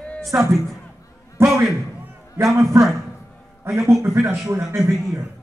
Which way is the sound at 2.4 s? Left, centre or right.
Right.